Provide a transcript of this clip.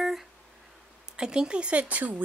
I think they said 2 weeks.